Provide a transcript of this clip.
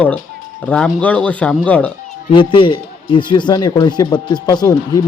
रामगड व श्यामगड येथे इसवी सन 1932पासून ही.